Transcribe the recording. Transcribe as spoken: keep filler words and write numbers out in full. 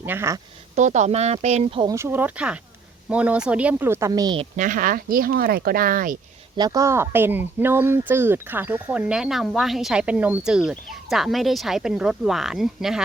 นะคะ ตัวต่อมาเป็นผงชูรสค่ะ โมโนโซเดียมกลูตาเมตนะคะ ยี่ห้ออะไรก็ได้ แล้วก็เป็นนมจืดค่ะ ทุกคนแนะนำว่าให้ใช้เป็นนมจืด จะไม่ได้ใช้เป็นรสหวานนะคะ